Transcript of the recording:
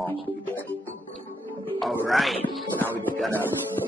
Alright, now we just gotta.